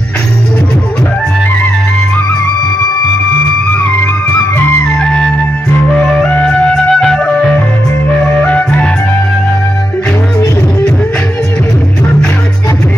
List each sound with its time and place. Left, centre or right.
5.0 s music: centre
5.9 s music: centre